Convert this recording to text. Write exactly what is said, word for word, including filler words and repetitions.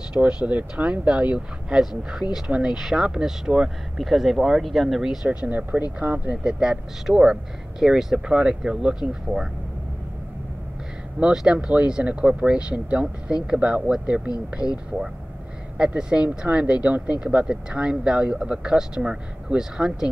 Store, so their time value has increased when they shop in a store because they've already done the research and they're pretty confident that that store carries the product they're looking for. Most employees in a corporation don't think about what they're being paid for. At the same time, they don't think about the time value of a customer who is hunting.